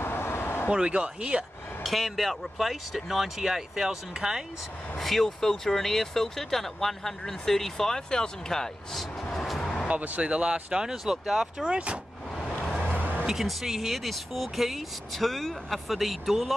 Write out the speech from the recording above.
What do we got here? Cam belt replaced at 98,000 Ks. Fuel filter and air filter done at 135,000 Ks. Obviously the last owners looked after it. You can see here there's four keys. Two are for the door